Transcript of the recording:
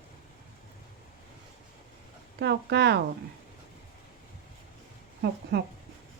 99 66